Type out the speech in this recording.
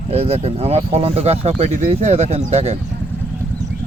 এই দেখেন আমার ফলন্ত গাছ সব কেটে দিয়েছে। এই দেখেন দেখেন।